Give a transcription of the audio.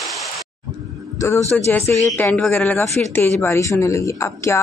तो दोस्तों जैसे ये टेंट वगैरह लगा फिर तेज़ बारिश होने लगी। अब क्या।